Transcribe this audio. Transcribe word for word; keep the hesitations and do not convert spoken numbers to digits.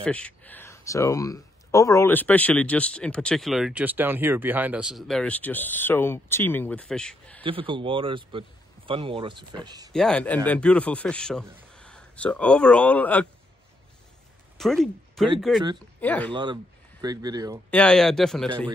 Fish. So um, overall, especially just in particular, just down here behind us, there is just so teeming with fish. Difficult waters, but fun waters to fish. Yeah, and, and, and beautiful fish. So, so overall, a pretty pretty good. Great Trip. Yeah. A lot of great video. Yeah, yeah, definitely.